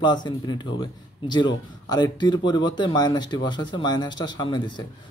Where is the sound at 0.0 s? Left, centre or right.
Centre.